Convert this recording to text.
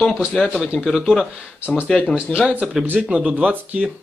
Потом после этого температура самостоятельно снижается приблизительно до 20.